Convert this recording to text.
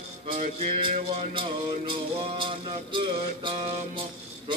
Ka tci wanonowanakutamok.